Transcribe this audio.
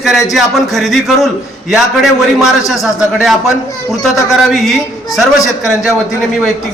शेतकऱ्याची आपण खरेदी करून याकडे वरी महाराष्ट्र शासनाकडे आपण पूर्तता करावी, ही सर्व शेतकऱ्यांच्या वतीने मी वैयक्तिक.